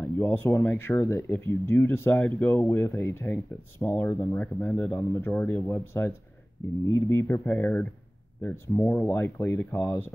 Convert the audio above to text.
You also want to make sure that if you do decide to go with a tank that's smaller than recommended on the majority of websites, you need to be prepared that it's more likely to cause